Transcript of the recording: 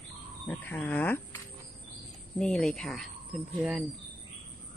นะคะ นี่เลยค่ะเพื่อนๆ